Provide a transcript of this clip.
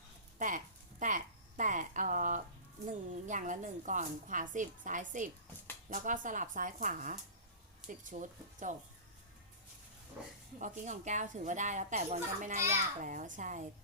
แตะแตะแตะหนึ่งอย่างละหนึ่งก่อนขวา10ซ้าย10แล้วก็สลับซ้ายขวา10ชุดจบ พอกิ้งของแก้วถือว่าได้แล้วแต่บอลก็ไม่น่ายากแล้วใช่